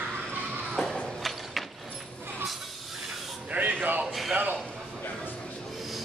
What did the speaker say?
There you go. Pedal.